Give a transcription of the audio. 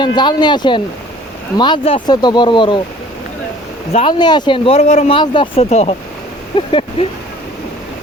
জাল নিয়ে আসেন, মাছ যাচ্ছে তো বড় বড়। জাল নিয়ে আসেন, বড় বড় মাছ যাচ্ছে তো।